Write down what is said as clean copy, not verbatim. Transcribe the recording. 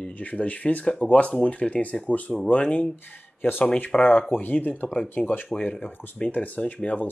atividade física. Eu gosto muito que ele tem esse recurso Running, que é somente para corrida, então para quem gosta de correr é um recurso bem interessante, bem avançado.